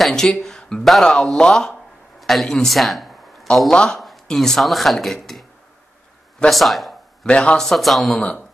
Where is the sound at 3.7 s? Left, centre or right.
Centre.